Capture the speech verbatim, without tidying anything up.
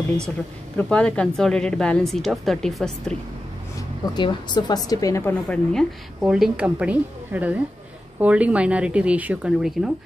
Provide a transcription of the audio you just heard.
அப்படின்னு சொல்கிறோம் prepare the consolidated balance sheet of thirty first three ஓகேவா ஸோ ஃபஸ்ட்டு இப்போ என்ன பண்ண பண்ணீங்க ஹோல்டிங் கம்பெனி அதாவது holding minority ratio கண்டுபிடிக்கணும்.